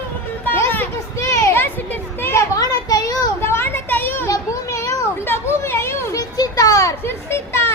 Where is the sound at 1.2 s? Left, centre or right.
Left.